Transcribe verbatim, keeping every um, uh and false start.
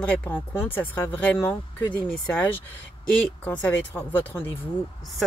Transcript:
Pas en compte, ça sera vraiment que des messages et quand ça va être votre rendez-vous, ça